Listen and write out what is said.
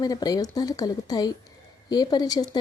ప్రయోజనాలు కలుగుతాయి. ఏ పని చేసినా.